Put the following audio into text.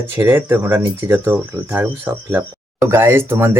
ছেড়ে তোমরা নিচে যত থাকবে সব ফিল আপ। তো গাইস, তোমাদের।